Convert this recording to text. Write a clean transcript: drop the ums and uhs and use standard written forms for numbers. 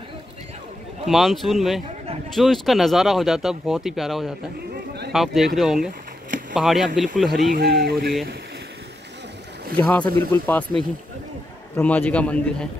Monsoon में जो इसका नज़ारा हो जाता है बहुत ही प्यारा हो जाता है। आप देख रहे होंगे पहाड़ियाँ बिल्कुल हरी हरी हो रही है। यहाँ से बिल्कुल पास में ही ब्रह्मा जी का मंदिर है।